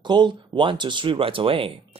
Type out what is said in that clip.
Call 123 right away.